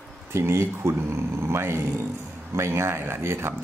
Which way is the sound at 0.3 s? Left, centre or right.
Right.